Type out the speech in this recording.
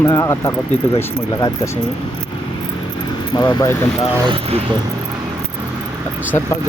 Nakakatakot dito guys maglakad kasi mababait ang tao dito. At sa pag